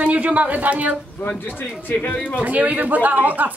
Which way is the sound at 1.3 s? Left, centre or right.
Left.